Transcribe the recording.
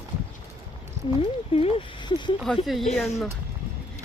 Офігенно.